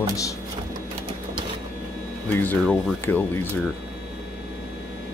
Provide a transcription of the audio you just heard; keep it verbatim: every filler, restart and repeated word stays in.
Ones. These are overkill. These are